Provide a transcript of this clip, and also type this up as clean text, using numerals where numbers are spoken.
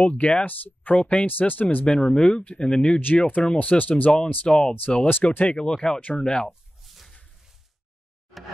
Old gas propane system has been removed and the new geothermal system's all installed. So let's go take a look how it turned out.